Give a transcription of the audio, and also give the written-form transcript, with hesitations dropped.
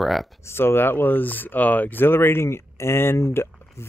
Crap. So that was exhilarating and